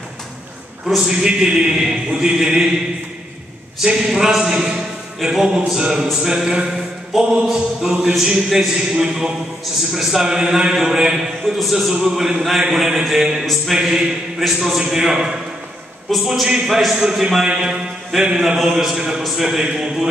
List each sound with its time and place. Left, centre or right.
1.0 s speech: centre
3.8 s a man's voice: centre
11.5 s a sound: centre
11.9 s speech: centre
17.5 s music: centre
18.1 s speech: centre